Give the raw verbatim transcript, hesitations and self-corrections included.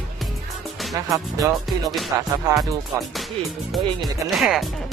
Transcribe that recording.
นะครับ เดี๋ยวพี่โนบิตะจะพาดูก่อนที่ตัวเองอยู่ไหนกันแน่